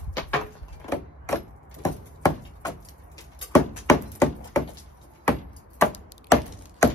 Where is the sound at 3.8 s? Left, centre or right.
Centre.